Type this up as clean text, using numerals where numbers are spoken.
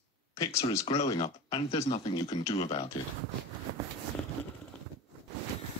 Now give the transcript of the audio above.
Pixar is growing up, and there's nothing you can do about it.